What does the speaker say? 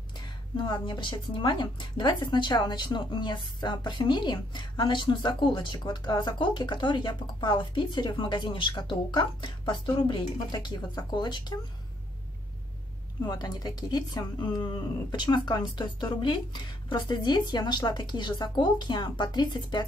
Ну ладно, не обращайте внимания. Давайте сначала начну не с парфюмерии, а начну с заколочек. Вот заколки, которые я покупала в Питере в магазине «Шкатулка» по 100 рублей. Вот такие вот заколочки. Вот они такие, видите. Почему я сказала, не стоит 100 рублей? Просто здесь я нашла такие же заколки по 35